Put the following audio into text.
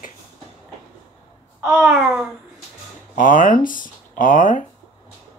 Arm. Arms are.